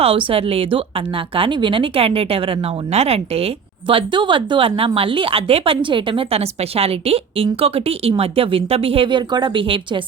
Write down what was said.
అవసరం లేదు అన్నా కానీ వినని క్యాండిడేట్ ఎవరన్నా ఉన్నారంటే వద్దు వద్దు అన్నా మళ్ళీ అదే పని చేయటమే తన స్పెషాలిటీ. ఇంకొకటి, ఈ మధ్య వింత బిహేవియర్ కూడా బిహేవ్ చేస్తారు.